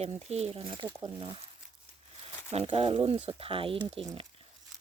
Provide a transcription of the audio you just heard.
ต็มที่แล้วนะทุกคนเนาะ มันก็รุ่นสุดท้ายจริงๆอะ